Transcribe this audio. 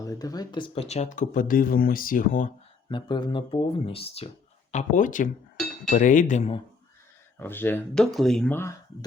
Але давайте спочатку подивимось його, напевно, повністю, а потім перейдемо вже до клейма.